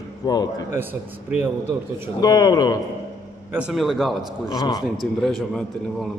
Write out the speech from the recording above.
Hvala ti. E sad, prijavu, dobro, to ću Dobro. Ja sam ilegalac, kužiš, na svim tim mrežama, ja te ne volim.